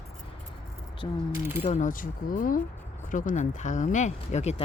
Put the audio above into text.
좀 밀어 넣어주고, 그러고 난 다음에 여기다.